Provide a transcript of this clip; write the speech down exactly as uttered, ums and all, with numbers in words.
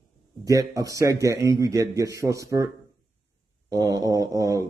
Get upset, get angry, get, get short spurt, or, or, or.